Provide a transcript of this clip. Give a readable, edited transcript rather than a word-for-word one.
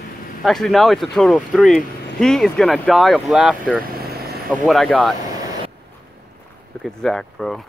Actually, now it's a total of 3. He is gonna die of laughter of what I got. Look at Zach, bro.